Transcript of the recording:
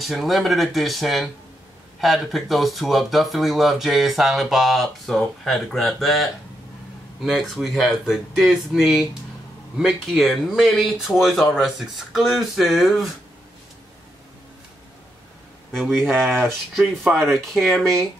Limited edition. Had to pick those two up. Definitely love Jay and Silent Bob, so had to grab that. Next we have the Disney Mickey and Minnie Toys R Us exclusive. Then we have Street Fighter Cammy.